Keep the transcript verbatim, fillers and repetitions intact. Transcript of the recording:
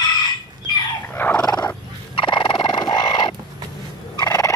(no speech)